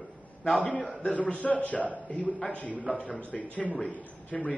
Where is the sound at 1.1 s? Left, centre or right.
Left.